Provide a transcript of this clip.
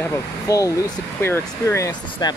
Have a full lucid, clear experience to snap.